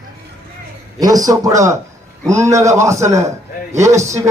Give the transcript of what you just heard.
ஏசப்பட உன்னத வாசனை இயேசுவே.